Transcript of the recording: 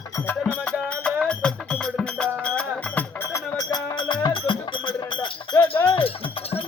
கட்டணம கால தொட்டு கும்பிடுனண்டா, கட்டணம கால தொட்டு கும்பிடுனண்டா. டேய் டேய்.